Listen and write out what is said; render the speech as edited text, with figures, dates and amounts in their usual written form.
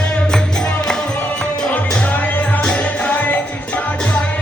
Krishna. Jai Radhe Jai Krishna Jai.